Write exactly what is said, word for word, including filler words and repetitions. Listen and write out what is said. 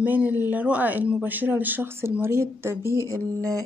من الرؤى المباشرة للشخص المريض.